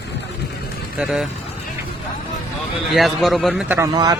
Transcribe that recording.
तर याचबरोबर मित्रांनो.